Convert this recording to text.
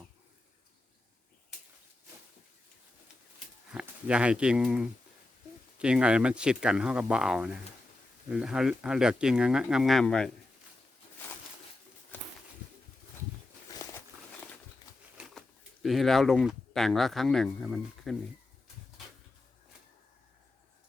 อย่าให้กิ่งอะไรมันชิดกันเฮาก็บ่เอานะ เฮาเลือกกิ่งงามๆไว้ ปีที่แล้วลงแต่งแล้วครั้งหนึ่งมันขึ้นอีก